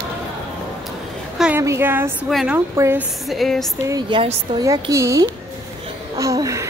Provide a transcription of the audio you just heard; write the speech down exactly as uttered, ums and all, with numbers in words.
Hi, amigas. Bueno, pues este ya estoy aquí. Ah,